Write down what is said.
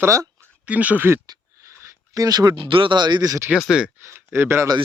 তারা 300 fit, 300 fit দূরে তারা এই দিছে, ঠিক আছে, এই বেড়াটা।